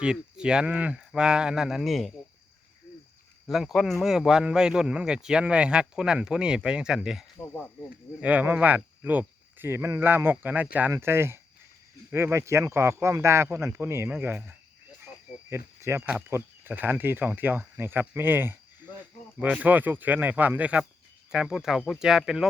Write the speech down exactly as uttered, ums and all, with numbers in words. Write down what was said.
ขีดเขียนว่าอันนั้นอันนี้ ลางคนมือบอลวัยรุ่นมันก็เขียนไว้ฮักผู้นั้นผู้นี้ไปจังซั่นเดิ มาวาดรูป เออมาวาดรูปที่มันลามกอนาจารใส่ หรือมาเขียนข้อความด่าผู้นั้นผู้นี้มันก็ เฮ็ดเสียภาพพจน์สถานที่ท่องเที่ยวนี่ครับมี เบอร์โทรฉุกเฉินให้พร้อมด้วยครับแทนผู้เฒ่าผู้แก่เป็นลม